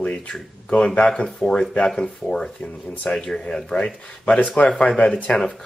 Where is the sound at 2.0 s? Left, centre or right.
Centre; by 5.3 s left.